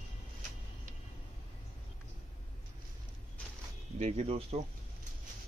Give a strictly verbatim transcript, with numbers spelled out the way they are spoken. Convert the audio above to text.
देखिए दोस्तों।